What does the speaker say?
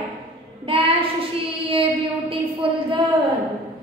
Dash she a beautiful girl.